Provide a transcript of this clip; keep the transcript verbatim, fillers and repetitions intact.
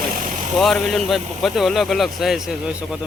Four wheeler ભાઈ બધું અલગ અલગ સાઈઝ છે, જોઈ શકો તમે.